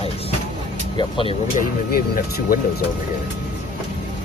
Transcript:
Nice. We got plenty of room. We even have two windows over here.